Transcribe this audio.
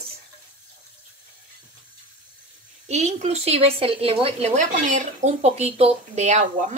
Inclusive le voy a poner un poquito de agua.